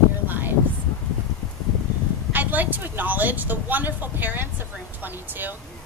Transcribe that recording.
Your lives. I'd like to acknowledge the wonderful parents of Room 22.